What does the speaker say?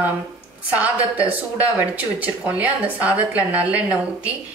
சாதத்தை சூடாக வடித்து வச்சுருக்கோம் இல்லையா, அந்த சாதத்தில் நல்லெண்ணெய் ஊற்றி.